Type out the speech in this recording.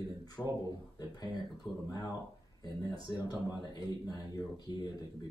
In trouble, their parent can put them out, and that's it. I'm talking about an 8, 9-year-old kid that can be.